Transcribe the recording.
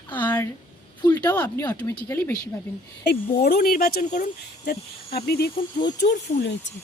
আর ফুলটাও আপনি অটোমেটিক্যালি বেশি পাবেন। এই বড় নির্বাচন করুন, যাতে আপনি দেখুন প্রচুর ফুল হয়েছে।